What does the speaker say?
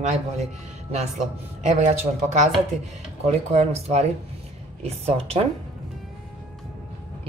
Najbolji naslov. Evo ja ću vam pokazati koliko je on u stvari i sočan.